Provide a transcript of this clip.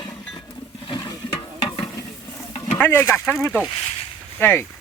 এই গাছটার ভিতর এই।